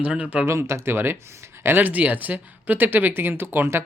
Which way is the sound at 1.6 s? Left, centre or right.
Right.